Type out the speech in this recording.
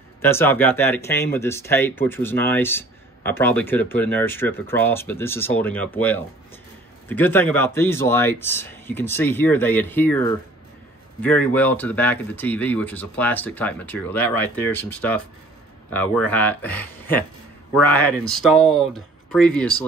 That's how I've got that. It came with this tape, which was nice. I probably could have put another strip across, but this is holding up well. The good thing about these lights, you can see here, they adhere very well to the back of the TV, which is a plastic type material. That right there is some stuff where I had installed previously.